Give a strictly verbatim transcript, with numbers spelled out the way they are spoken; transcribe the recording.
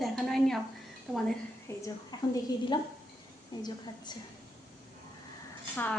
দেখানো হয়নি তোমাদের, এই যে এখন দেখিয়ে দিলাম, এই যে খাচ্ছে। আর।